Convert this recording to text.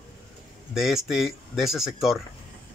De ese sector.